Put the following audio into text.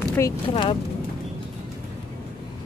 Fake crab.